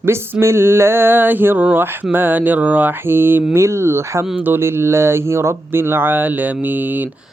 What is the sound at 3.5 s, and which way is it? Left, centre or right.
Speech, right.